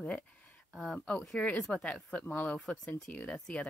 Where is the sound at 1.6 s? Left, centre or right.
Centre.